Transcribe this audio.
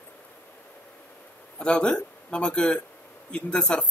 அதாவது நமக்கு இந்த.